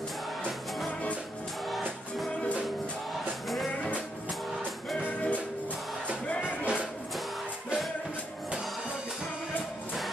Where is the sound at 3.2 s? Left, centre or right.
Centre.